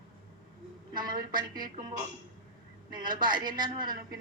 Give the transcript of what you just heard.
നമ്മളൊരു പണിക്ക് നിൽക്കുമ്പോ നിങ്ങൾ ഭാര്യയല്ലാന്ന് പറയുന്നു. പിന്നെ.